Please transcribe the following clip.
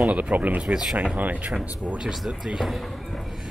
One of the problems with Shanghai transport is that the